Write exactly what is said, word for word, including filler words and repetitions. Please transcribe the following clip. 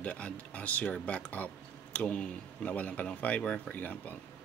As your backup kung nawalan ka ng fiber, for example.